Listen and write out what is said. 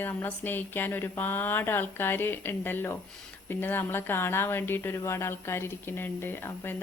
നമ്മളെ സ്നേഹിക്കാൻ ഒരുപാട് ആൾക്കാർ ഉണ്ടല്ലോ. പിന്നെ നമ്മളെ കാണാൻ വേണ്ടിയിട്ട് ഒരുപാട് ആൾക്കാർ ഇരിക്കുന്നുണ്ട്. അപ്പോൾ എന്താ.